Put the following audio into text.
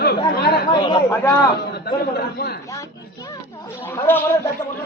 நாடகமா இல்ல? மச்சான்.